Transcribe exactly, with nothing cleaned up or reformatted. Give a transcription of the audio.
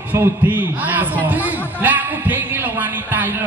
Sudi. Ah, sudi. Lah aku dhek iki lho wanita iki lho.